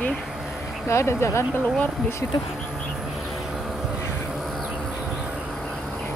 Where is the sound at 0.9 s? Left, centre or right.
Left.